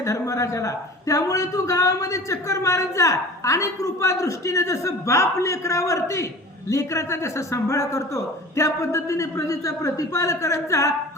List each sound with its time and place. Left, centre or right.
0.0 s a man's voice: left